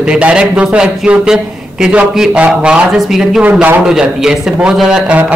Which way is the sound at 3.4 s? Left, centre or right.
Right.